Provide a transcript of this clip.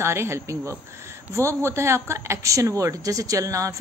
सारे helping verb. Verb होता है आपका एक्शन वर्ड, जैसे चलना,